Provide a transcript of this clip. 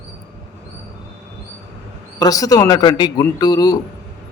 ప్రస్తుతం ఉన్నటువంటి గుంటూరు.